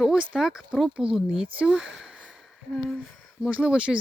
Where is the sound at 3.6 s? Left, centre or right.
Right.